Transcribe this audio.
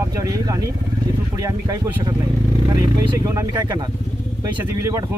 आमच्यावर येईल आणि इथून पुढे आम्ही काही करू शकत नाही, कारण हे पैसे घेऊन आम्ही काय करणार? पैशाची विल्हेवाट होऊन.